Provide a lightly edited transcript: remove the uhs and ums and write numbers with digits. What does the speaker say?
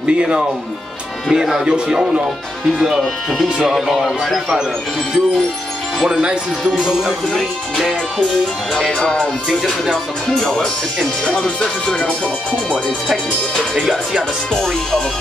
Me and Yoshi Ono, he's a producer of Street Fighter. Dude, one of the nicest dudes you'll ever meet, mad cool. And they just announced Akuma is in Tekken. They're gonna put Akuma in Tekken. And you gotta see how the story of